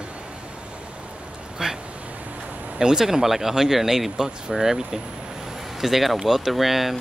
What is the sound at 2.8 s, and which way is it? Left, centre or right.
Speech, centre.